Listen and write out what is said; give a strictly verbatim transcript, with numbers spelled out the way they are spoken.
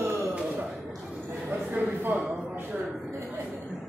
That's gonna be fun. I'll, I'll share it with you.